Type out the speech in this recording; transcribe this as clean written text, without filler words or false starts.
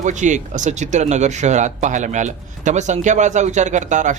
एक असं चित्र नगर शहरात पाहायला मिळालं. त्यामुळे संख्याबळाचा विचार करता.